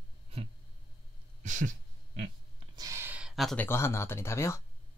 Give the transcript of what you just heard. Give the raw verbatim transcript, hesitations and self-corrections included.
うん。後でご飯の後に食べよう。